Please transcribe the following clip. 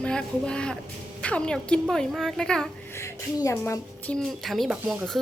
มากเพราะว่าทำแนวกินบ่อยมากนะคะ ถ้ามียำมาที่ทามีบักม่วงก็คือ